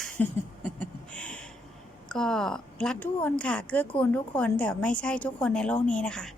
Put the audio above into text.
ก็รักทุกคนค่ะ เกื้อกูลทุกคนแต่ไม่ใช่ทุกคนในโลกนี้นะคะ